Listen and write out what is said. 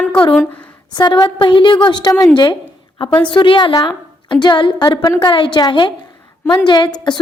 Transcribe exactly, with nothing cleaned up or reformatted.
करून सर्वात पहिली गोष्ट म्हणजे आपण सूर्याला जल अर्पण करायचे आहे. म्हणजेच.